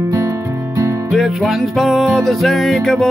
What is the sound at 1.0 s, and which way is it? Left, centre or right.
Music, centre.